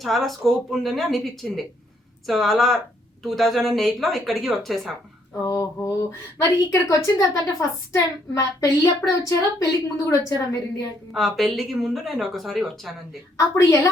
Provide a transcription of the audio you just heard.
చాలా స్కోప్ ఉందని అనిపించింది. సో అలా 2008లో ఇక్కడికి వచ్చేసాం. ఓహో, మరి ఇక్కడికి వచ్చిన తర్వాత అంటే ఫస్ట్ టైం పెళ్లి అప్పుడే వచ్చారా, పెళ్లికి ముందు కూడా వచ్చారా మీరు ఇండియాకి? పెళ్లికి ముందు నేను ఒకసారి వచ్చానండి. అప్పుడు ఎలా?